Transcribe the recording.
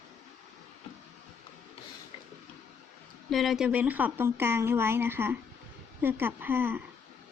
โดยเราจะเว้นขอบตรงกลางนี้ไว้นะคะ เพื่อกลับผ้า